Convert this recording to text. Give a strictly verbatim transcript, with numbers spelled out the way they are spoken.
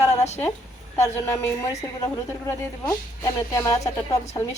Colour আসে, তার জন্য আমি মরিচের গুঁড়া, হলুদের গুঁড়া দিয়ে দিব। এমনিতে আমার আচারটা টক ঝাল মিষ্টি।